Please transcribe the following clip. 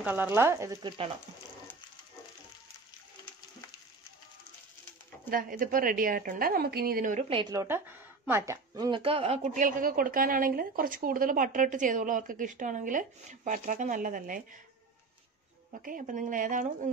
കളറിൽ ഇത് കിട്ടണം. ഇതാ ഇതിപ്പോൾ റെഡി ആയിട്ടുണ്ട്. നമുക്കിനി ഇതിനൊരു പ്ലേറ്റിലോട്ട് മാറ്റാം. നിങ്ങൾക്ക് കുട്ടികൾക്കൊക്കെ കൊടുക്കാനാണെങ്കിൽ കുറച്ച് കൂടുതൽ ബട്ടർ ഇട്ട് ചെയ്തോളൂ. അവർക്കൊക്കെ ഇഷ്ടമാണെങ്കിൽ ബട്ടറൊക്കെ നല്ലതല്ലേ. ഓക്കെ, അപ്പം നിങ്ങൾ ഏതാണോ.